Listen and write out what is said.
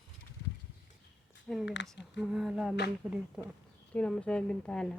Yan guys, oh, mga halaman ko dito. Tingnan mo sa bintana.